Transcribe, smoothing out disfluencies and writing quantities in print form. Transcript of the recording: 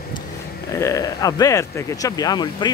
Avverte che abbiamo il primo.